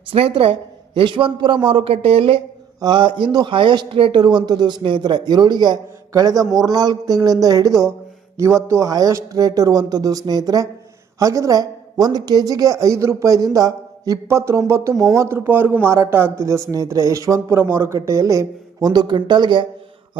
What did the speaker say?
ಸ್ನೇಹಿತರೆ, ಯಶವಂತಪುರ ಮಾರುಕಟ್ಟೆಯಲ್ಲಿ ಇಂದು highest rate ಇರುವಂಥದ್ದು ಸ್ನೇಹಿತರೆ. ಈರುಳ್ಳಿಗೆ ಕಳೆದ 3-4 ತಿಂಗಳಿಂದ ಹಿಡಿದು ಇವತ್ತು ಹೈಯೆಸ್ಟ್ ರೇಟ್ ಇರುವಂಥದ್ದು ಸ್ನೇಹಿತರೆ. ಹಾಗಿದ್ರೆ ಒಂದು ಕೆಜಿಗೆ 5 ರೂಪಾಯಿದಿಂದ 29-30 ರೂಪಾಯಿವರೆಗೂ ಮಾರಾಟ ಆಗ್ತಿದೆ ಸ್ನೇಹಿತರೆ. ಯಶವಂತಪುರ ಮಾರುಕಟ್ಟೆಯಲ್ಲಿ ಒಂದು ಕ್ವಿಂಟಲ್ಗೆ.